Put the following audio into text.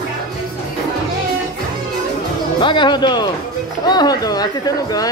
Vai, Randon! Ô, Randon, assim você não ganha.